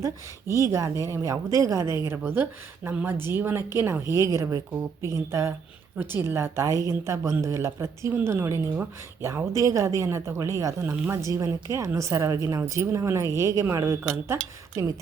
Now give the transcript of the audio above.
ಈ ಗಾದೆ ಯಾವುದೇ ಗಾದೆ ಆಗಿರ್ಬೋದು, ನಮ್ಮ ಜೀವನಕ್ಕೆ ನಾವು ಹೇಗಿರಬೇಕು, ಉಪ್ಪಿಗಿಂತ ರುಚಿ ಇಲ್ಲ, ತಾಯಿಗಿಂತ ಬಂಧು ಇಲ್ಲ, ಪ್ರತಿಯೊಂದು ನೋಡಿ ನೀವು ಯಾವುದೇ ಗಾದೆಯನ್ನು ತಗೊಳ್ಳಿ, ಅದು ನಮ್ಮ ಜೀವನಕ್ಕೆ ಅನುಸಾರವಾಗಿ ನಾವು ಜೀವನವನ್ನು ಹೇಗೆ ಮಾಡಬೇಕು ಅಂತ ನಿಮಗೆ.